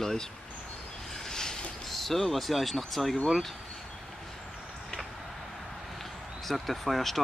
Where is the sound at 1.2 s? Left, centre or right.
Centre.